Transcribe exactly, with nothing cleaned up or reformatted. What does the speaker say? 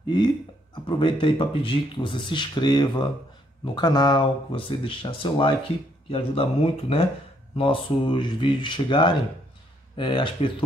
E aproveita aí para pedir que você se inscreva no canal, que você deixe seu like, que ajuda muito, né? Nossos vídeos chegarem é, às pessoas.